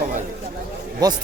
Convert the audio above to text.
বস্তা।